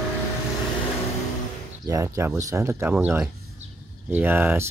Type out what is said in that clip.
Dạ chào buổi sáng tất cả mọi người. Thì.